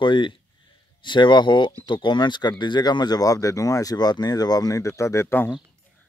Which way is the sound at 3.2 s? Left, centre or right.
Left.